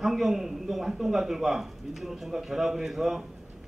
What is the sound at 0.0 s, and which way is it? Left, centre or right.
A man's voice, centre.